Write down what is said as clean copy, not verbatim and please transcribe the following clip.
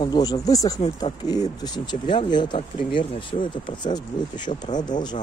Он должен высохнуть так, и до сентября где-то так примерно все, этот процесс будет еще продолжаться.